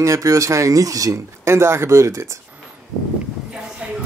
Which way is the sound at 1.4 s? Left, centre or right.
Right.